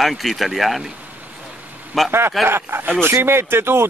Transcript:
Anche italiani. Ma allora, ci mette tutto.